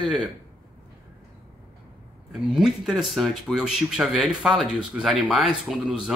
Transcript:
É muito interessante, porque o Chico Xavier ele fala disso, que os animais, quando nos